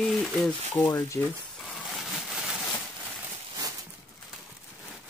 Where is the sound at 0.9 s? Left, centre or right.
Left.